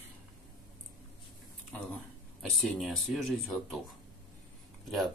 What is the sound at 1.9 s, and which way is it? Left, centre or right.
Speech, centre.